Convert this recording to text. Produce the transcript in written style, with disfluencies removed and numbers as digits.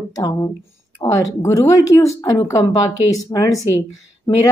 हूँ और गुरुवर की उस अनुकंपा के स्मरण से मेरा।